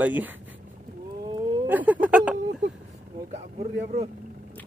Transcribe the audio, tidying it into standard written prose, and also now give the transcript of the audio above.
Lagi. Wow. Mau kabur dia, bro.